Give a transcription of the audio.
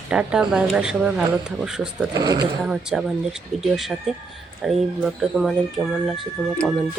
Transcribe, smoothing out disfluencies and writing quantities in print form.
Tata, bye bye, সবাই ভালো থাকো, সুস্থ থাকো। দেখা হচ্ছে আবার নেক্সট ভিডিওর সাথে। আর এই ব্লগটা তোমাদের কেমন লাগছে তোমরা কমেন্টে।